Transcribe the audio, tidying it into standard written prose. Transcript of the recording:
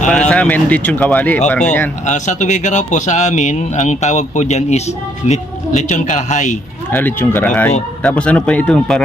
Para sa amin, lechon kawali, parang ganyan. Sa Tuguegarao po, sa amin, ang tawag po dyan is lechon karahay. Ah, lechon karahay. Opo. Tapos ano pa ito, parang